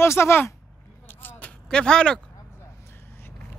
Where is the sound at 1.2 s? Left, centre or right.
Left.